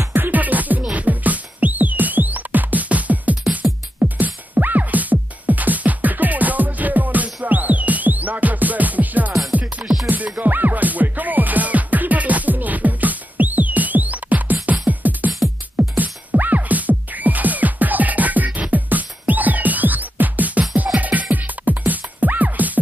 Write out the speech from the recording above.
Come on, y'all, let's head on inside. Knock us back some shine. Kick this shindig off the right way. Come on now.